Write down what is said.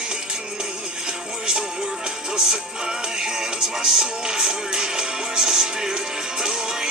Me? Where's the work that'll set my hands, my soul free? Where's the spirit that'll